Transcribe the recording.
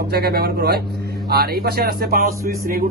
জায়গায় ব্যবহার করা হয়। আর এই পাশে আছে পাওয়ার সুইচ।